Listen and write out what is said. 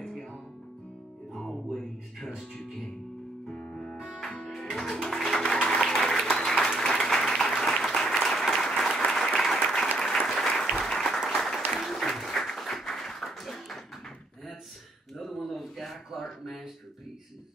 Y'all, and always trust your cape. That's another one of those Guy Clark masterpieces.